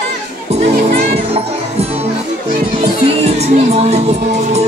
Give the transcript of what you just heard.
Si tu.